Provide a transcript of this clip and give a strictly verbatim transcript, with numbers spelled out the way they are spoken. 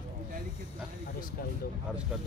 Arus kaldo. Arus kaldo.